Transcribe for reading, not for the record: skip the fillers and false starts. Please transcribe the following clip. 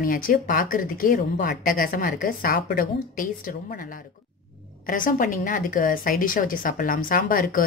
பண்ணியாச்சு. பார்க்குறதுக்கே ரொம்ப அட்டகாசமாக இருக்குது. சாப்பிடவும் டேஸ்ட் ரொம்ப நல்லா இருக்கும். ரசம் பண்ணிங்கன்னா அதுக்கு சைட் டிஷ்ஷாக வச்சு சாப்பிட்லாம். சாம்பாருக்கு.